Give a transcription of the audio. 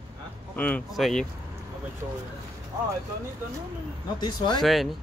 สวยอยู่ เอาไปโชว์อ๋อไอ้ตัวนี้ตัวนู้น Not this way. สวยนี่.